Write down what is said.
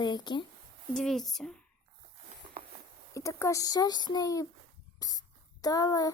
Дивіться. І така шерсть в неї стала.